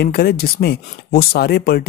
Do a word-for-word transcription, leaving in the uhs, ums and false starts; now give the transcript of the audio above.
करे जिसमें वो सारे।